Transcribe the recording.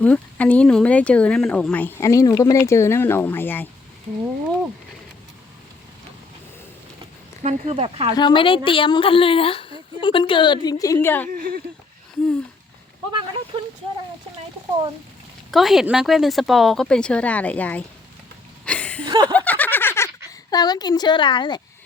อันนี้หนูไม่ได้เจอนะมันออกใหม่ อันนี้หนูก็ไม่ได้เจอนะมันออกใหม่ยาย โอ้มันคือแบบขาว เราไม่ได้เตรียมกันเลยนะ มันเกิดจริงๆอะ เพราะมันไม่ได้ขึ้นเชื้อราใช่ไหมทุกคน ก็เห็ดมันก็เป็นสปอร์ก็เป็นเชื้อราแหละยาย เราก็กินเชื้อรานี่แหละ